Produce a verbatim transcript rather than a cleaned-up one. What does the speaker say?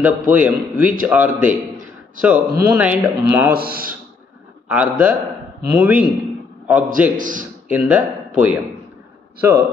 The poem, which are they? So moon and mouse are the moving objects in the poem. So.